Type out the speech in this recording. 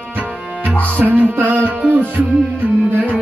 सन्तको सुन्दर।